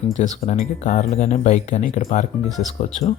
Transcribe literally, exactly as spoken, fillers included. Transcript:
చేసుకోవడానికి కార్లు కానీ బైక్ కానీ ఇక్కడ పార్కింగ్ చేసేసుకోవచ్చు.